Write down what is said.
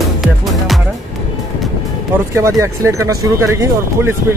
जयपुर है हमारा। और उसके बाद ये एक्सीलरेट करना शुरू करेगी और फुल स्पीड।